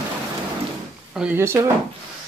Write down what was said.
Agak geser ya.